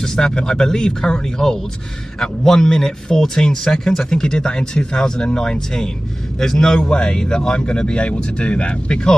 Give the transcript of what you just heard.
Verstappen, I believe, currently holds at 1 minute 14 seconds. I think he did that in 2019. There's no way that I'm going to be able to do that because